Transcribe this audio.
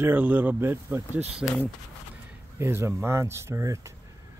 There a little bit, but this thing is a monster. It